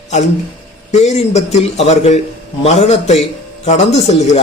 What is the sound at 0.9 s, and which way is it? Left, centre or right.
Speech, left.